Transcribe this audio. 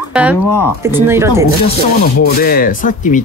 これは別の色で。お客様の方でさっき見